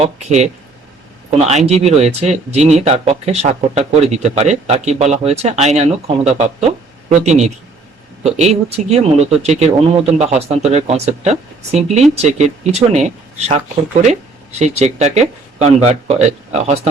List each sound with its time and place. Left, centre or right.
0.0 s speech: right
14.8 s speech: right